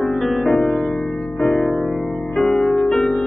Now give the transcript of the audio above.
(no speech)